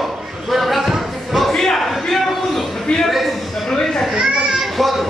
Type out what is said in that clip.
Respira, respira profundo, respira profundo. Aprovecha esto. 4.